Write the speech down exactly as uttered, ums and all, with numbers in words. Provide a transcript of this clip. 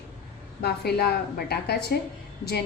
બાફેલા બટાકા છે, જેને.